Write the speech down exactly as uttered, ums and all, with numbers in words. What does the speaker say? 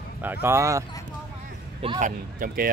Và có tinh thần trong kia.